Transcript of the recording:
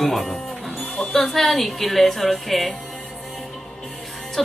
궁금하다. 어떤 사연이 있길래 저렇게. 저.